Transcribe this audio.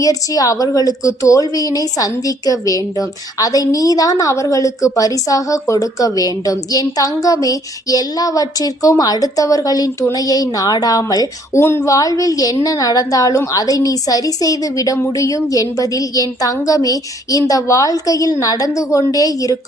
முயற்சி அவர்களுக்கு தோல்வியினை சந்திக்க வேண்டும். அதை நீதான் அவர்களுக்கு பரிசாக கொடுக்க வேண்டும். என் தங்கமே, எல்லாவற்றிற்கும் அடுத்தவர்களின் துணையை நாடாமல் உன் வாழ்வில் என்ன நடந்தாலும் அதை நீ சரி செய்து விட முடியும் என்பதில் என் தங்கமே, இந்த வாழ்க்கையில் நடந்து கொண்டே இருக்க.